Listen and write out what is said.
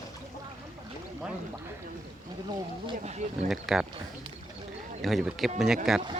บรรยากาศ เดี๋ยวเราจะไปเก็บบรรยากาศ